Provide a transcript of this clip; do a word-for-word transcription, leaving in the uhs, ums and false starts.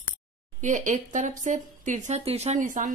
ये एक तरफ से तिरछा तिरछा निशान।